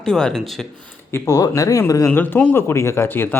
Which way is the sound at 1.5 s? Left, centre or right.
Left.